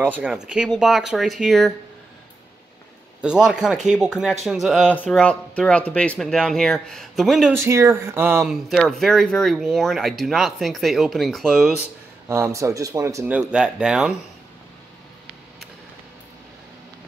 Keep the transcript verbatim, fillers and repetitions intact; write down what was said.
We're also gonna have the cable box right here. There's a lot of kind of cable connections uh, throughout, throughout the basement down here. The windows here, um, they're very, very worn. I do not think they open and close. Um, so I just wanted to note that down.